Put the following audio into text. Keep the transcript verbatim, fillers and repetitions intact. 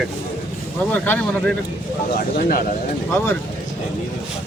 బాబు కానీ మన రేటు. అడగండి, అడగండి. బాబు.